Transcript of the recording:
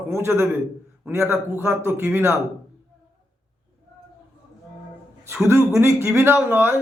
পৌঁছে দেবে। উনি একটা কুখ্যাত ক্রিমিনাল। শুধু উনি ক্রিমিনাল নয়।